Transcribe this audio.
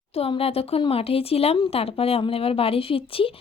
তো আমরা এতক্ষণ মাঠেই ছিলাম, তারপরে আমরা এবার বাড়ি ফিরছি।